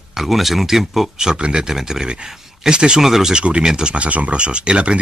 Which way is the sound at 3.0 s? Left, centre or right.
Centre.